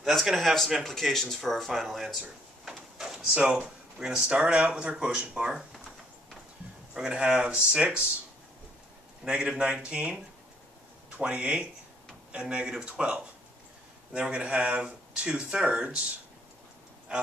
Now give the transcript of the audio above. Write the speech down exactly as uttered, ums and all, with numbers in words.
That's going to have some implications for our final answer. So we're going to start out with our quotient bar. We're going to have six, negative nineteen, twenty-eight, and negative twelve. And then we're going to have two thirds.